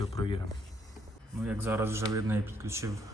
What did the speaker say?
Провіримо. Ну, як зараз вже видно, я підключив.